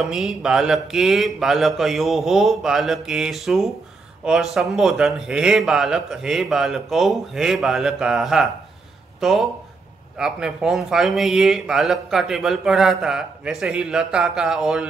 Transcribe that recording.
बालके, बालकयोः, बालकेषु और संबोधन हे बालक, हे बालकौ, हे बालकाः। तो आपने फॉर्म 5 में ये बालक का टेबल पढ़ा था, वैसे ही लता का और।